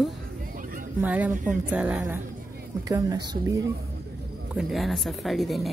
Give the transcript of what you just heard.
Mahali ambapo mtalala mkiwa mnasubiri kuendelea na safari the next.